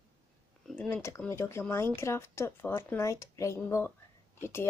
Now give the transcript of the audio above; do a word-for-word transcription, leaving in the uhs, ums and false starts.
Ovviamente come giochi a Minecraft, Fortnite, Rainbow, G T A.